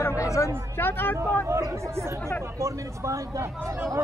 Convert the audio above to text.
Quezon. Shout out po! 4 minutes behind ka.